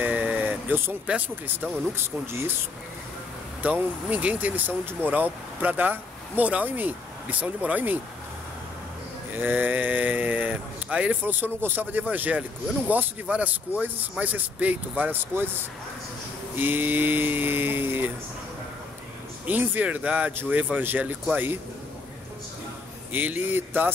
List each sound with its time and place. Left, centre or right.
0.0 s vehicle: right
1.0 s speech: right
1.5 s cattle: right
3.6 s speech: right
9.3 s speech: right
14.2 s cattle: right
19.4 s speech: right
20.7 s cattle: right
23.1 s cattle: right